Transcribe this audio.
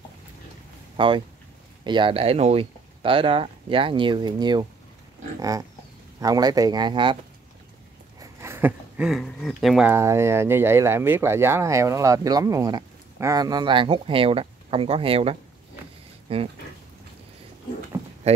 Thôi bây giờ để nuôi tới đó giá nhiêu thì nhiêu, không lấy tiền ai hết. Nhưng mà như vậy là em biết là giá nó heo nó lên dữ lắm luôn rồi đó. Nó đang hút heo đó, không có heo đó. Ừ.